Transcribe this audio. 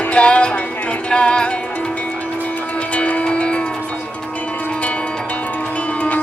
Time to time.